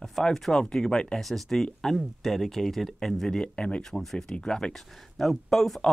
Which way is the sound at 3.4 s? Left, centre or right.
Left.